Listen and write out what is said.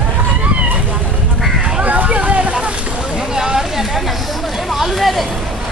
මාළු නේද?